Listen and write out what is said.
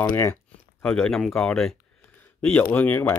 Nghe. Thôi gửi 5 co đi. Ví dụ thôi nha các bạn.